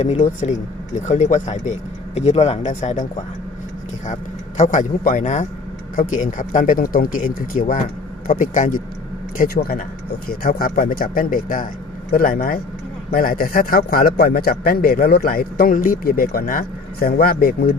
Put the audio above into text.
มีรูดสลิง หรือเขาเรียกว่าสายเบรกไปยึดล้อหลังด้านซ้ายด้านขวาโอเคครับเท้าขวาอย่าเพิ่งปล่อยนะ เข้าเกียร์ N ครับดันไปตรงๆเกียร์ N คือเกียร์ว่างเพราะเป็นการหยุดแค่ชั่วขณะโอเคเท้าขวาปล่อยมาจากแป้นเบรกได้รถไหลไหมไม่ไหลแต่ถ้าเท้าขวาแล้วปล่อยมาจากแป้นเบรกแล้วรถไหลต้องรีบเหยียบเบรกก่อนนะแสดงว่าเบรกมือ